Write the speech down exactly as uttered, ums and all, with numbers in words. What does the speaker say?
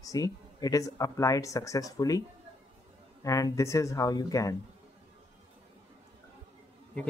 See, it is applied successfully, and this is how you can. You can.